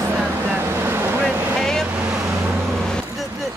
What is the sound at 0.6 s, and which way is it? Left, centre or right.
Vehicle, right.